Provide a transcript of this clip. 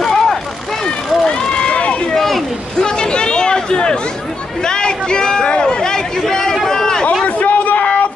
Thank you. Fucking idiot. Thank you. Thank you very much. Over the shoulder.